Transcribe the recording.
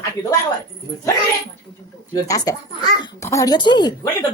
আস্তে। বাবা দাঁড়িয়ে আছে।